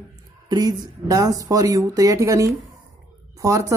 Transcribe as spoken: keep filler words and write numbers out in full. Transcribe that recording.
Trees dance for you. तर या ठिकाणी फॉरचा.